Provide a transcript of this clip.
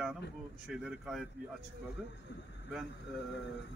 Hanım bu şeyleri gayet iyi açıkladı. Ben